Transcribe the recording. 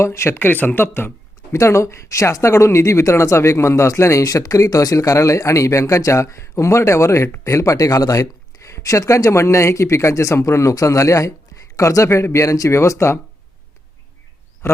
शेतकरी संतप्त. मित्रांनो, शासनाकडून निधी वितरणाचा वेग मंद असल्याने शेतकरी तहसील कार्यालय आणि बँकांच्या उंबरठ्यावर हेलपाटे घालत आहेत. शेतकऱ्यांचे म्हणणे आहे की पिकांचे संपूर्ण नुकसान झाले आहे. कर्जफेड, बियाणांची व्यवस्था.